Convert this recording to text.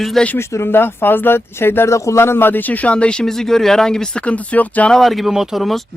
Düzleşmiş durumda. Fazla şeylerde kullanılmadığı için şu anda işimizi görüyor. Herhangi bir sıkıntısı yok. Canavar gibi motorumuz.